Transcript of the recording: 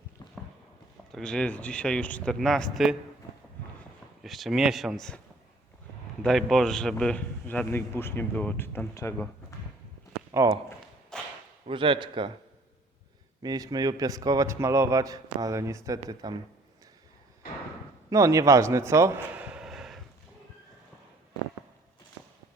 Także jest dzisiaj już 14. Jeszcze miesiąc. Daj Boże, żeby żadnych burz nie było, czy tam czego. O, łyżeczka. Mieliśmy ją piaskować, malować, ale niestety tam... No, nieważne co.